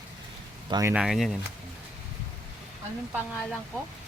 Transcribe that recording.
Panginangin yan. Yan. Anong pangalan ko?